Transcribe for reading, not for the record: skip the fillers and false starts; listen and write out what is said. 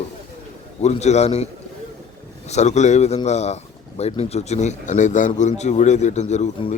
గురించి కానీ, సరుకులు ఏ విధంగా బయట నుంచి వచ్చినాయి అనే దాని గురించి వీడియో తీయటం జరుగుతుంది.